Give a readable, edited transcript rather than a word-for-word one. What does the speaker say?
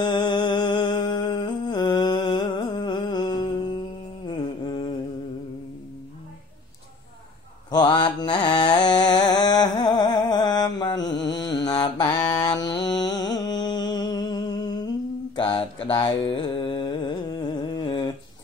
ខាត់ណែមិនបានកើតក្តៅ។